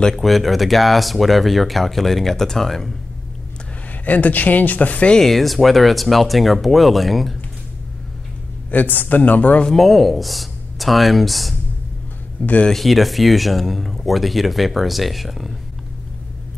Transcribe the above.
Liquid or the gas, whatever you're calculating at the time. And to change the phase, whether it's melting or boiling, it's the number of moles times the heat of fusion or the heat of vaporization.